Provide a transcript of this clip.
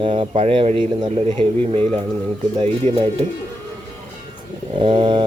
പഴയ വഴിയിൽ നല്ലൊരു ഹെവി മെയിലാണ്. നിങ്ങൾക്ക് ധൈര്യമായിട്ട്.